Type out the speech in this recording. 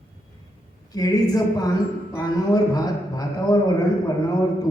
केळीचं पान, पानावर भात, भातावर वरण, वरणावर तूप.